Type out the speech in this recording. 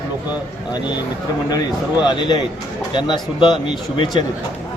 लोक आणि मित्रमंडळी सर्व आलेले आहेत, त्यांनासुद्धा मी शुभेच्छा देतो.